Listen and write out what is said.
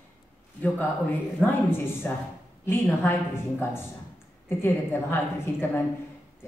Joka oli naimisissa Liina Heydrichin kanssa. Te tiedätte Heydrichin tämän.